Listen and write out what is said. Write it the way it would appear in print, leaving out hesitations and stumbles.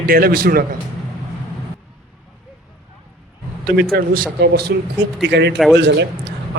द्यायला विसरू नका. तर मित्रांनो, सकाळपासून खूप ठिकाणी ट्रॅव्हल झालं आहे.